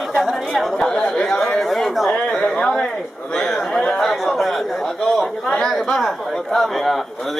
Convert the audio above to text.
Señores. ¿Qué pasa?